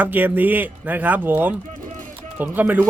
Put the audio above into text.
เกมนี้นะครับผมก็ไม่รู้